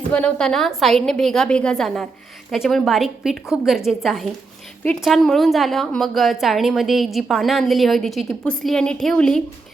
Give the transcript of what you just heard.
बनवताना साईडने भेगा भेगा जाणार, त्याच्यामुळे बारीक पीठ खूप गरजेचं आहे. पीठ छान मळून झालं, मग चाळणीमध्ये जी पानं आणलेली हळदीची ती पुसली आणि ठेवली.